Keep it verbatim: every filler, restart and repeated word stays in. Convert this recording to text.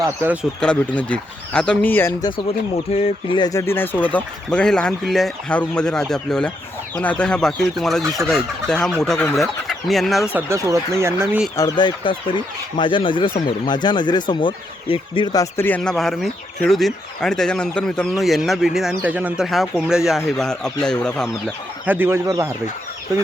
आपल्याला शोधकाला भेटूनच येईल. आता मी यांच्यासोबत हे मोठे पिल्ले याच्यासाठी नाही सोडत आहो. बघा, हे लहान पिल्ले आहे, ह्या रूममध्ये राहते आपल्यावाल्या. पण आता ह्या बाकी तुम्हाला दिसत आहेत त्या ह्या मोठ्या कोंबड्या, मी यांना आता सध्या सोडत नाही. यांना मी अर्धा एक तास तरी माझ्या नजरेसमोर माझ्या नजरेसमोर एक दीड तास तरी यांना बाहेर मी खेळू देईन आणि त्याच्यानंतर मित्रांनो यांना बेंडीन आणि त्याच्यानंतर ह्या कोंबड्या ज्या आहे बाहेर आपल्या एवढ्या फार्ममधल्या, ह्या दिवसभर बाहेर राहील. तर.